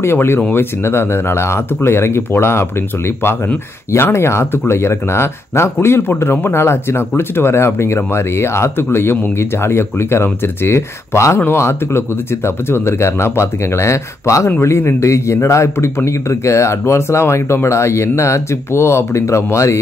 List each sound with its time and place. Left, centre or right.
0.0 s speech: left
3.9 s speech: left